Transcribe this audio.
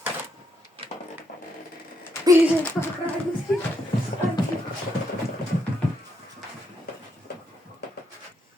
Біжить по краю.